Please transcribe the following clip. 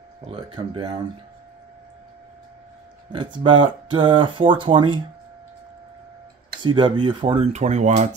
I'll let it come down. It's about 420 CW, 420 watts.